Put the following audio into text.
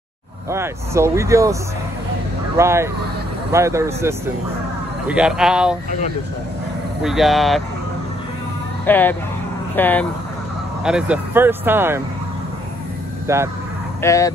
All right, so we just ride the resistance. We got Al, we got Ed, Ken, and it's the first time that Ed